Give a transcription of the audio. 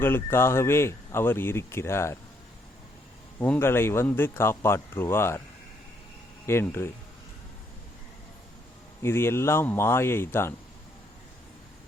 உங்களுக்காகவே அவர் இருக்கிறார், உங்களை வந்து காப்பாற்றுவார் என்று. இது எல்லாம் மாயைதான்.